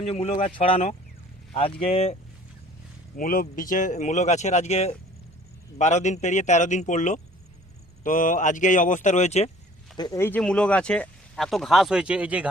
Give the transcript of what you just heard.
যে মূলো গাছ ছড়ানো, আজকে মূলো গাছের আজকে 12 দিন পেরিয়ে 13 দিন পড়লো। তো আজকে এই অবস্থা রয়েছে। তো এই যে মূলো গাছে এত ঘাস হয়েছে, এই যে।